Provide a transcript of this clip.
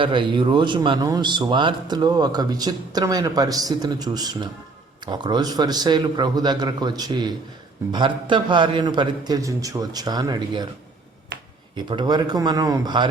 ఈరోజు మనం సువార్తలో ఒక విచిత్రమైన పరిస్థితిని చూస్తున్నాం. ఒకరోజు పరిసయ్యులు ప్రభు దగ్గరకు వచ్చి భర్త భార్యను పరిత్యజించవచ్చా అని అడిగారు. ఇప్పటి వరకు మనం భార్య